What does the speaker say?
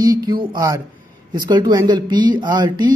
PQR equal to angle PRT।